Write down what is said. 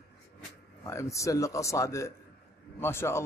هاي متسلقة صاعدة ما شاء الله.